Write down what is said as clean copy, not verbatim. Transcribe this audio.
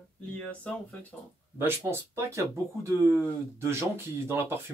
lié à ça en fait. Enfin... Bah, je pense pas qu'il y a beaucoup de gens qui, dans la parfumerie,